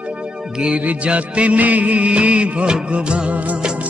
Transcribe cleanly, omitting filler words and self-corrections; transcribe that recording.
গির্জাতে নেই ভগবান।